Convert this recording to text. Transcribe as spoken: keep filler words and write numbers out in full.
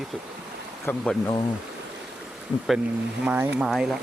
ที่สุด ข้างบนโน้น มันเป็นไม้ไม้ละ